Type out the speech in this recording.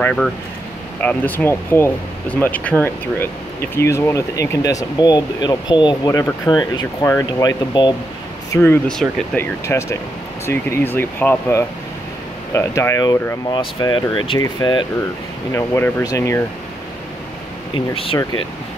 Driver. This won't pull as much current through it. If you use one with an incandescent bulb, it'll pull whatever current is required to light the bulb through the circuit that you're testing. So you could easily pop a diode or a MOSFET or a JFET or, you know, whatever's in your circuit.